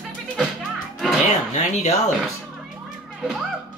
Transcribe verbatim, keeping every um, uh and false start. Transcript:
Damn, ninety dollars.